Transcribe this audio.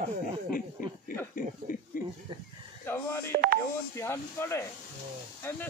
તમારી જેવું ધ્યાન પડે એને.